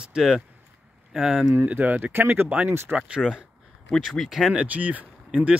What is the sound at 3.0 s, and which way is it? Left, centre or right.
Speech, centre.